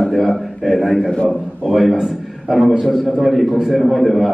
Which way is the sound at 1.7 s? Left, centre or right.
Centre.